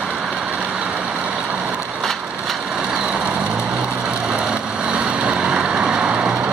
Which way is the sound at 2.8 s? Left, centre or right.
Centre.